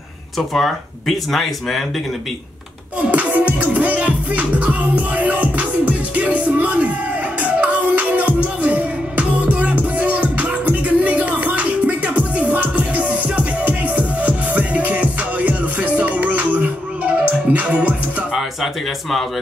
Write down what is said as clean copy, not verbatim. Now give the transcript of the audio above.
So far, beat's nice, man. I'm digging the beat. Pussy nigga pay that fee. I don't want no pussy, bitch, give me some money. I don't need no loving. Go on, throw that pussy on the block, make a nigga 100. Make that pussy pop like it's a shove it. Gangsta. Fendi came so yellow, fit so rude. Never wife thought. All right, so I think that smiles right.